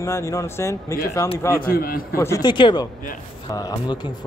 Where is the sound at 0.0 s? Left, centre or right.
Centre.